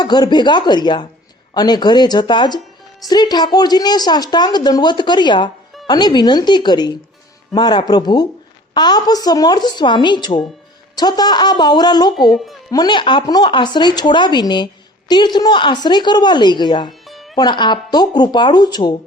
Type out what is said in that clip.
ઘર ભેગા કર્યા અને ઘરે જતા જ શ્રી ઠાકોરજીને સાષ્ટાંગ દંડવત કર્યા અને વિનંતી કરી, મારા પ્રભુ, આપ સમર્થ સ્વામી છો, છતાં આ બાવરા લોકો મને આપનો આશ્રય છોડાવીને તીર્થનો આશ્રય કરવા લઈ ગયા, પણ આપ તો કૃપાળુ છો.